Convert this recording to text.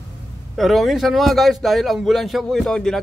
Pero minsan mga guys, dahil ambulansya po ito, hindi natin